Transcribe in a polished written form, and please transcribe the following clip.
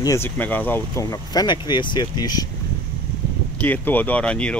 Nézzük meg az autónknak a fenek részét is. Két oldalra nyíló.